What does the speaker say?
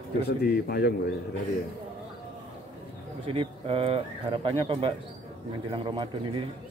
Biasa di Mayong, Mbak, ya, hari ya. Terus ini harapannya apa, Mbak, menjelang Ramadan ini?